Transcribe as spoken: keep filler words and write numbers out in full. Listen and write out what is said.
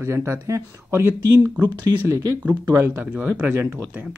Present रहते हैं और ये तीन ग्रुप थ्री से लेके ग्रुप ट्वेल्व तक जो है प्रेजेंट होते हैं।